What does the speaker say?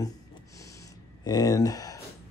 And